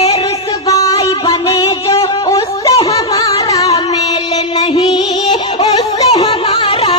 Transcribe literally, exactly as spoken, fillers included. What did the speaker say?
रुसवाई बने जो उससे हमारा मेल नहीं, उससे हमारा।